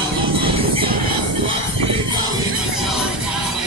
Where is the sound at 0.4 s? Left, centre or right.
Centre.